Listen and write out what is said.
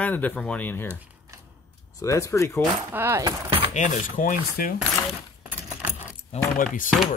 Kind of different money in here. So that's pretty cool. All right. And there's coins too. That one might be silver.